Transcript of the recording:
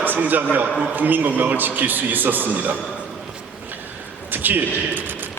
성장해왔고 국민 건강을 지킬 수 있었습니다. 특히